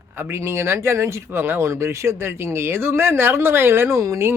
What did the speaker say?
அப்படி நீங்கள் நினச்சிட்டு போங்க. ஒன்று விஷயம் தெரிஞ்சுங்க, எதுவுமே நிரந்தரம் இல்லைன்னு நீங்கள்.